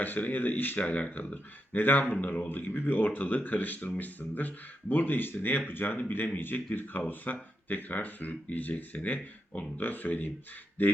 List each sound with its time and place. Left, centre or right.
0.0 s speech: left
0.8 s speech: left